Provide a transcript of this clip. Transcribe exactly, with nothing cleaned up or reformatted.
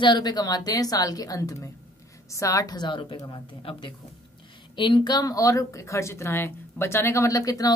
हजार रुपए कमाते हैं साल के अंत में, साठ हजार रुपए कमाते हैं। अब देखो इनकम और खर्च इतना है, बचाने का मतलब कितना।